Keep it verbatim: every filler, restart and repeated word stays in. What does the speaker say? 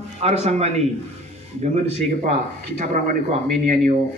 R Sangmani gemen segipa kitabranganiko amenianio.